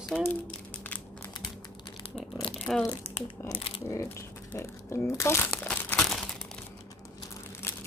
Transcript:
It would help if I could open the plastic.